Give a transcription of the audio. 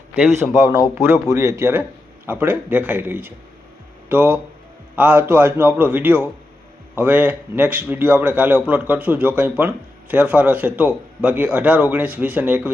તેવી સંભાવનાઓ પૂરેપૂરી અત્યારે આપણે દેખાઈ રહી છે. તો આ હતો આજનો આપણો વિડીયો. હવે નેક્સ્ટ વિડીયો આપણે કાલે અપલોડ કરશું, જો કંઈ પણ ફેરફાર હશે તો. બાકી 18, 19, 20 અને 21.